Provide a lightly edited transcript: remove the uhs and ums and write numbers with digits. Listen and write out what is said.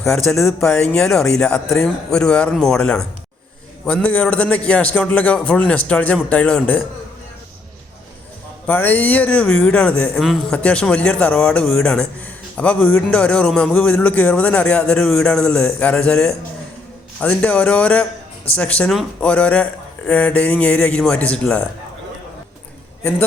കാരണം വെച്ചാൽ ഇത് പഴങ്ങിയാലും അറിയില്ല, അത്രയും ഒരു വേറെ മോഡലാണ്. വന്ന് കയറുമ്പോൾ തന്നെ ക്യാഷ് കൗണ്ടറിലൊക്കെ ഫുൾ നെസ്റ്റാൾജിയ മിഠായികളുണ്ട്. പഴയൊരു വീടാണിത്. അത്യാവശ്യം വലിയൊരു തറവാട് വീടാണ്. അപ്പോൾ ആ വീടിന്റെ ഓരോ റൂം നമുക്ക് ഇതിനുള്ളിൽ കയറുമ്പോൾ തന്നെ അറിയാം അതൊരു വീടാണെന്നുള്ളത്. കാരണം വെച്ചാൽ അതിന്റെ ഓരോരോ സെക്ഷനും ഓരോരോ ഡൈനിങ് ഏരിയ ആക്കി മാറ്റി വെച്ചിട്ടുള്ളതാണ്. എന്താ.